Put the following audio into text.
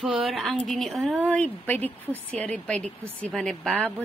आं दिनै ओरैबायदि खुसि, ओरैबायदि खुसि, माने 5।